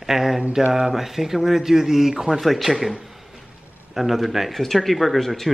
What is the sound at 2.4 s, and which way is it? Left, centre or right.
Speech, centre.